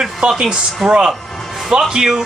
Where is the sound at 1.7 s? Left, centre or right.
Centre.